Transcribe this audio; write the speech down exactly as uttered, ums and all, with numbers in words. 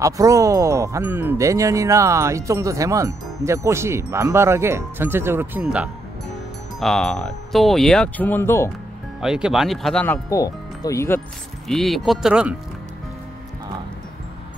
앞으로 한 내년이나 이 정도 되면 이제 꽃이 만발하게 전체적으로 핀다. 아, 또 예약 주문도 이렇게 많이 받아놨고, 또 이것, 이 꽃들은 아,